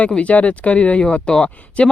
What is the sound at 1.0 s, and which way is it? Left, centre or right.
Speech, left.